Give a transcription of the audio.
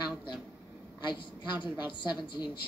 Count them. I counted about 17.